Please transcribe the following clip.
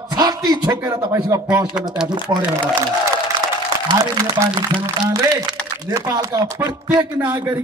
छाती छोकेर तपाईँसँग बहस गर्न तयार छु, पढेर गर्नु। हामी नेपाली जनताले नेपालका प्रत्येक नागरिक।